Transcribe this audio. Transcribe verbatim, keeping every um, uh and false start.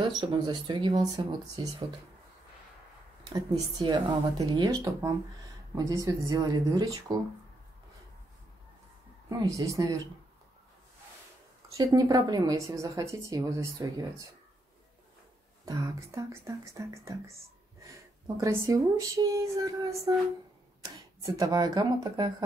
Чтобы он застегивался вот здесь вот. Отнести в ателье, чтобы вам вот здесь вот сделали дырочку. Ну и здесь, наверное. Короче, это не проблема, если вы захотите его застегивать. Так, так, так, так, так. Ну, красивущий, зараза. Цветовая гамма такая.